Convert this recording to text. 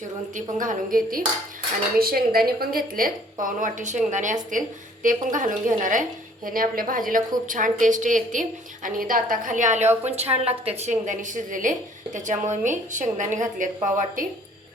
चिरून ती पण घालून घेते. आणि मी शेंगदाणे पण घेतलेत, पाऊण वाटी शेंगदाणे असतील ते पण घालून घेणार आहे. ह्याने आपल्या भाजीला खूप छान टेस्ट येते आणि दाताखाली आल्यावर पण छान लागतात शेंगदाणे शिजलेले, त्याच्यामुळे मी शेंगदाणे घातलेत पाव वाटी.